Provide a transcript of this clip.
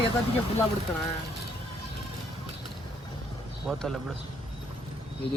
ಎತ್ತತ್ತಿಗೆ full ಆಗ್ಬಿಡ್ತಣ. ಹೋತಲ್ಲ ಬಿಡು. ಇದು.